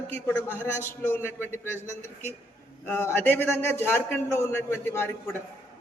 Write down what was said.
కూడా మహారాష్ట్రలో ఉన్నటువంటి ప్రజలందరికీ, అదేవిధంగా జార్ఖండ్లో ఉన్నటువంటి వారికి కూడా.